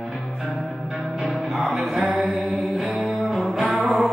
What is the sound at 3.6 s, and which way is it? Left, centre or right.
Music, right.